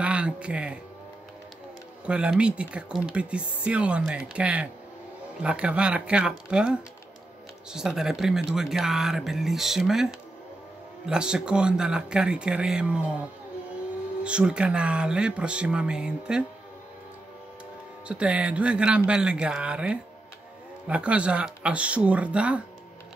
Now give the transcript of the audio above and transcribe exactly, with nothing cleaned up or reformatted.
Anche quella mitica competizione che è la Cavara Cup. Sono state le prime due gare bellissime. La seconda la caricheremo sul canale prossimamente. Sono state due gran belle gare. La cosa assurda.